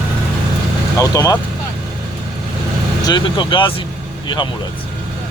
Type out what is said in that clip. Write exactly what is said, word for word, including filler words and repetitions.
Automat? Tak. Czyli tylko gaz i, i hamulec.